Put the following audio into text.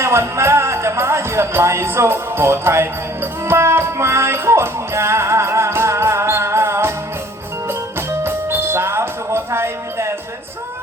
วันหน้าจะมาเยือนใหม่สุโขทัยมากมายคนงาม สาวสุโขทัยมีแต่สวย